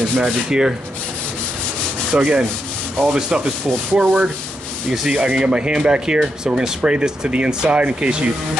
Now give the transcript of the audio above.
His magic here. So again, all this stuff is pulled forward. You can see I can get my hand back here. So we're going to spray this to the inside in case you